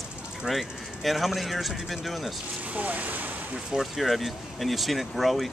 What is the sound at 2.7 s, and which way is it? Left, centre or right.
Speech, right.